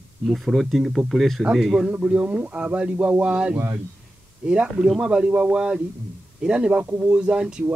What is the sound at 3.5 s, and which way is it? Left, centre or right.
Speech, right.